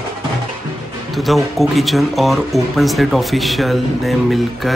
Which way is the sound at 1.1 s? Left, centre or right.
Centre.